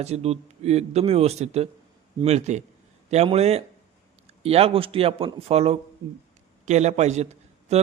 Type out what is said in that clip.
दूध एकदम व्यवस्थित मिळते. त्यामुळे या गोष्टी आपण फॉलो केल्या पाहिजेत. तर.